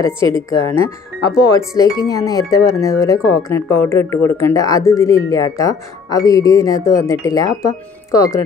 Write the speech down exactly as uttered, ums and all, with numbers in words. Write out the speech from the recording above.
അരച്ചെടുക്കുകയാണ്. അപ്പോൾ ഓട്സിലേക്ക് ഞാൻ നേരത്തെ പറഞ്ഞതുപോലെ കോക്കനട്ട് പൗഡർ ഇട്ട് കൊടുക്കേണ്ട, അത് ഇതിലില്ല കേട്ടോ, ആ വീഡിയോ ഇതിനകത്ത് വന്നിട്ടില്ല. അപ്പോൾ കോക്കനട്ട്.